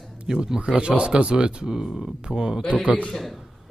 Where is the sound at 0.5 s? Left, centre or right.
Right.